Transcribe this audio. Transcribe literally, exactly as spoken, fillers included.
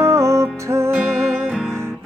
บเธอ